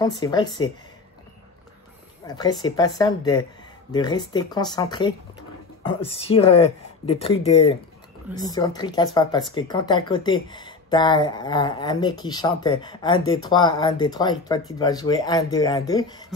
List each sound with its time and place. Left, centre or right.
0.0 s speech: centre
2.2 s speech: centre